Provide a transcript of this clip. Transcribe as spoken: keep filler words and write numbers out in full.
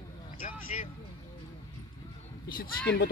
एसे थिखोनबो।